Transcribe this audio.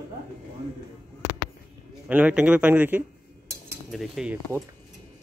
अनिल भाई टंगे भाई पहन के देखिए, ये देखिए ये कोट।